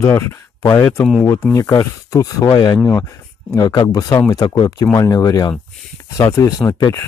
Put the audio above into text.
Дашь. Поэтому вот мне кажется, тут сваи, они как бы самый такой оптимальный вариант. Соответственно, 5.